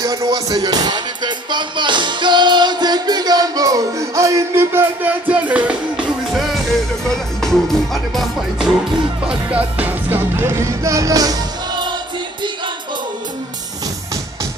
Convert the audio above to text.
You know I say you're not depend on man. Don't take big and bold. I independent, tell him. You will say them no like you, and them a fight you, but that can't stop you in a life. Don't think big and bold.